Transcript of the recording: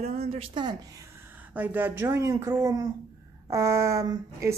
Don't understand. Like the adjoining room is.